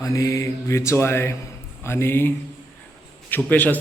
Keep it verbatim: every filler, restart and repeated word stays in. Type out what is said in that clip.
आणि विचवा आहे आणि छुपे.